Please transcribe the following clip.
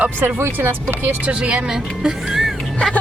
Obserwujcie nas, póki jeszcze żyjemy.